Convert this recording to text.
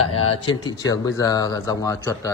Trên thị trường bây giờ dòng chuột.